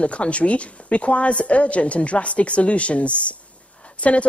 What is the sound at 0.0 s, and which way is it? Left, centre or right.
Speech, left.